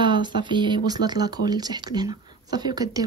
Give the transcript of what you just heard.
صافي وصلت la colle لتحت لهنا صافي. وكديروا.